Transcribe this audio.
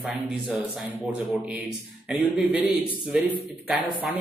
Find these signboards about AIDS, and you'll be it's very kind of funny.